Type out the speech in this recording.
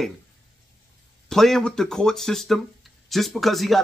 Playing with the court system just because he got